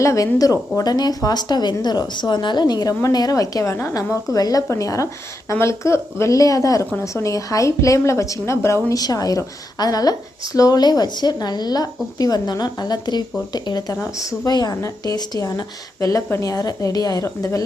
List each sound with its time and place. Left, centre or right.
0.0 s a woman's voice: left
0.8 s a woman's voice: left
9.0 s a woman's voice: left
13.9 s a woman's voice: left
14.5 s a woman's voice: left
17.2 s a woman's voice: left